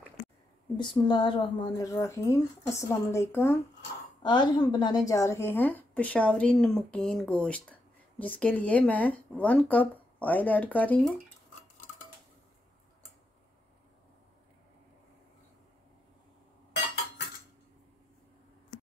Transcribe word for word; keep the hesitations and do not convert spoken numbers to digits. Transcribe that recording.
बिस्मिल्लाहिर्रहमानिर्रहीम। अस्सलाम वालेकुम। आज हम बनाने जा रहे हैं पेशावरी नमकीन गोश्त, जिसके लिए मैं one cup oil add कर रही हूँ।